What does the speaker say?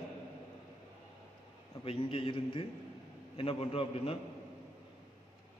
அப்போ இங்கே இருந்து என்ன பண்ணுறோம் அப்படின்னா,